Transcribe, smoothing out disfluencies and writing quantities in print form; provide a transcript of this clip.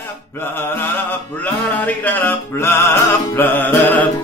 Bla, bla, bla, bla, bla, bla.